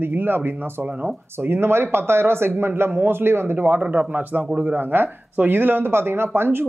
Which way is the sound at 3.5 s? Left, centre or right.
Right.